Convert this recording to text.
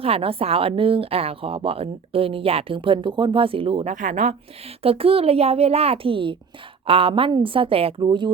ค่ะเนาะสาวอันนึงขอบอกเอ่ยอนุญาตถึงเพิ่นทุกคนพอสิรู้นะคะเนาะก็คือระยะเวลาที่ มันสแตกดูอยู่